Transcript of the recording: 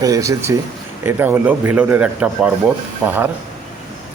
এসেছি। এটা হলো ভেলোরের একটা পর্বত পাহাড়।